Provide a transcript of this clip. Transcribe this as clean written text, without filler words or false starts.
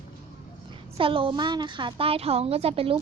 สโลมากนะคะ ใต้ท้องก็จะเป็นรูป